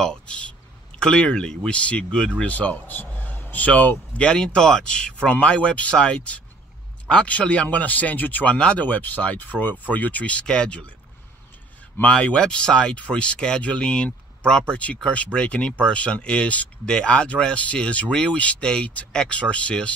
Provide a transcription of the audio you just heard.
Clearly, we see good results. So get in touch from my website. Actually, I'm going to send you to another website for you to schedule it. My website for scheduling property curse breaking in person is, the address is